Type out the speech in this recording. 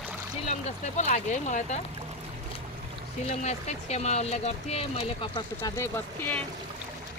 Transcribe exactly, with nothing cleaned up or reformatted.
शिलङ जस्तै पो लाग्यो है मलाई त। शिलङमा यस्तै छेमा उसले गर्थेँ, मैले कपडा सुकाउँदै बस्थेँ।